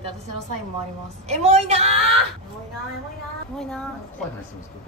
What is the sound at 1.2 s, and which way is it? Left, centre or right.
Speech, right.